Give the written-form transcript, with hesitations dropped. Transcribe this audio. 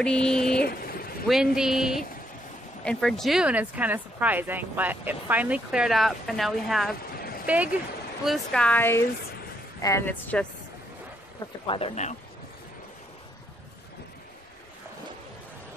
Windy, and for June it's kind of surprising, but it finally cleared up and now we have big blue skies and it's just perfect weather now.